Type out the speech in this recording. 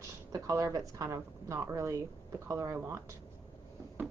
The color of it's kind of not really the color I want.